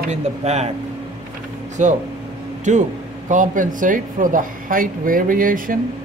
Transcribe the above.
In the back. So to compensate for the height variation,